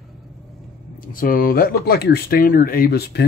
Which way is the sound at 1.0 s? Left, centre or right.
Left.